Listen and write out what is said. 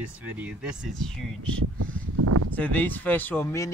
This video, this is huge. So these fish were many.